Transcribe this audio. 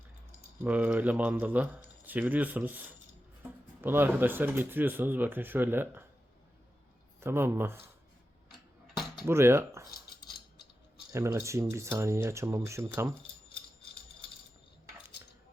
Böyle mandalı çeviriyorsunuz. Bunu arkadaşlar getiriyorsunuz. Bakın şöyle. Tamam mı? Buraya hemen açayım, bir saniye, açamamışım tam.